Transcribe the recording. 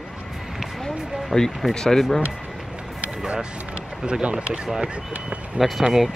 Are you excited, bro? I guess. It's like going to Six Flags. Next time we'll